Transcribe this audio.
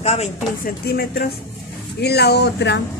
Acá 21 centímetros y la otra.